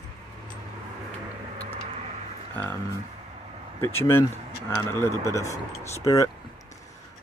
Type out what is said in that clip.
Bitumen and a little bit of spirit.